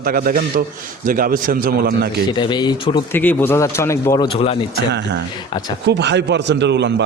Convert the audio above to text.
টাকা দেখেন তো যে গাভীর সেমসেম উলান নাকি। সেটাই ভাই, এই ছোট থেকেই বোঝা যাচ্ছে অনেক বড় ঝোলা নিচ্ছে। হ্যাঁ হ্যাঁ। আচ্ছা, খুব হাই পার্সেন্টের উলান।